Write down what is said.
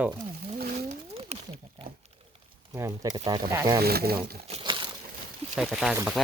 โอ้ยใส่กระตา งามใส่กระตากับบักงามนี่พี่น้อง ใส่กระตากับบักงาม